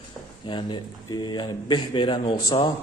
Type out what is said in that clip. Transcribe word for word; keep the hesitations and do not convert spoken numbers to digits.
Yəni e, yəni beh verən olsa.